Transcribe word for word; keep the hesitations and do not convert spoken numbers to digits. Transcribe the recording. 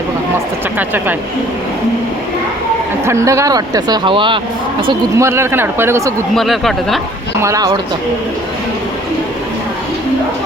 बघा, मस्त चकाचक आहे आणि थंडगार वाटतं. असं हवा असं गुदमरल्यासारखं नाही वाटत. पहिलं कसं गुदमरल्यासारखं वाटतं ना, मला आवडतं.